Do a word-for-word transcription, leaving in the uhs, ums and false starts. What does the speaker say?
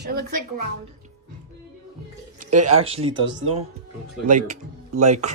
It looks like ground. It actually does though. Looks like, like, like.